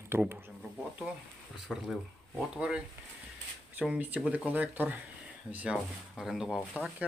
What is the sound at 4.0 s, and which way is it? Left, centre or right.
Speech, right.